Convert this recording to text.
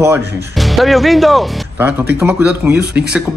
Pode, gente. Tá me ouvindo? Tá? Então tem que tomar cuidado com isso, tem que ser